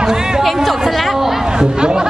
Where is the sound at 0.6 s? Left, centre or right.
Centre.